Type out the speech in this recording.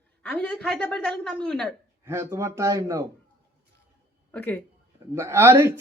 আমি যদি খাইতে পারি তাহলে কিন্তু আমি উইনার। হ্যাঁ, তোমার টাইম নাও। ওকে। আরে।